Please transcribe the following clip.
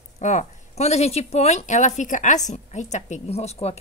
Ó, quando a gente põe, ela fica assim. Aí tá, pega, enroscou aqui.